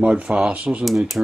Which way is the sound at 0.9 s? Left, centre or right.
Centre.